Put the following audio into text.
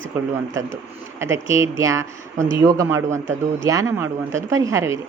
ಕೊಳ್ಳುವಂಥದ್ದು. ಅದಕ್ಕೆ ಒಂದು ಯೋಗ ಮಾಡುವಂಥದ್ದು, ಧ್ಯಾನ ಮಾಡುವಂಥದ್ದು ಪರಿಹಾರವಿದೆ.